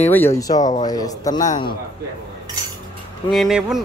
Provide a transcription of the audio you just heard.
Ya iso wis tenang. Ngene pun.